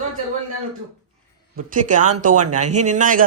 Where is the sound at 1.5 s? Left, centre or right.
Right.